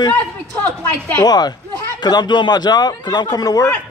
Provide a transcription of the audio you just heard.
Deserve to be talked like that. Why? Because I'm doing my job? Because I'm coming to work?